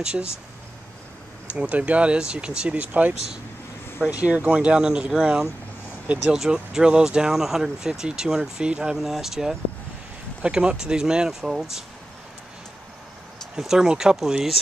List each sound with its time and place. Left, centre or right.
0.1 s speech: centre
1.5 s speech: right
4.0 s speech: centre
13.6 s speech: centre